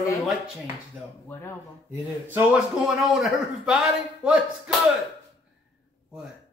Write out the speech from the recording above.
Really like change though. Whatever. It is. So what's going on, everybody? What's good? What?